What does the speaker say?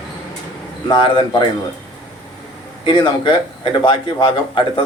നാരദൻ പറയുന്നത്. ഇനി നമുക്ക് അതിന്റെ ബാക്കി ഭാഗം അടുത്ത.